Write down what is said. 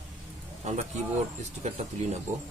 আমরা কিবোর্ড স্টিকারটা তুলে নেব।